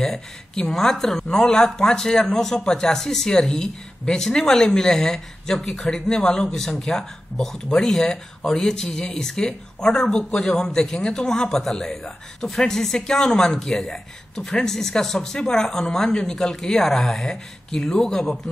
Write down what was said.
है कि मात्र 9,05,985 शेयर ही बेचने वाले मिले हैं, जबकि खरीदने वालों की संख्या बहुत बड़ी है। और ये चीजें इसके ऑर्डर बुक को जब हम देखेंगे तो वहां पता लगेगा। तो फ्रेंड्स, इससे क्या अनुमान किया जाए? तो फ्रेंड्स, इसका सबसे बड़ा अनुमान जो निकल के ये आ रहा है कि लोग अब अपना